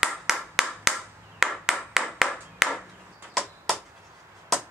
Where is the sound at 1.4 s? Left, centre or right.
Centre.